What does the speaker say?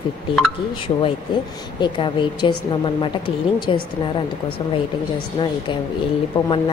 15కి show అయితే. ఇక wait చేస్తున్నాం అనమాట. క్లీనింగ్ చేస్తున్నారు, అందుకోసం వెయిటింగ్ చేస్తున్నాం. ఇక వెళ్ళిపోమన్నారు.